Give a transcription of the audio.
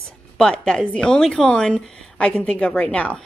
But that is the only con I can think of right now.